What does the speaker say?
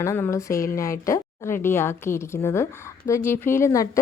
നമ്മൾ സെയിലിനായിട്ട് റെഡിയാക്കിയിരിക്കുന്നത്. ഇത് ജിഫിയിൽ നട്ട്.